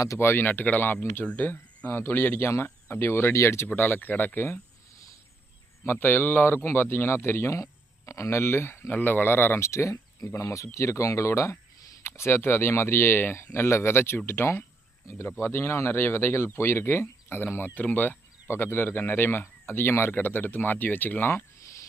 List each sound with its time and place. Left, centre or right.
0.2 s speech: left
1.9 s speech: left
3.8 s speech: left
4.4 s speech: left
5.8 s speech: left
7.5 s speech: left
13.4 s speech: left
18.4 s speech: left
21.6 s a sound: left